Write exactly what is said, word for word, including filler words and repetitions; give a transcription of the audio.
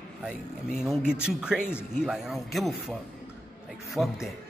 Like, I mean, don't get too crazy. He like, I don't give a fuck. Like, fuck that.